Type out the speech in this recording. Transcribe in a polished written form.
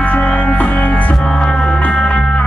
10 feet tall.